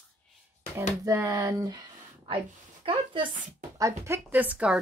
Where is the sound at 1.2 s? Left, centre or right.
Right.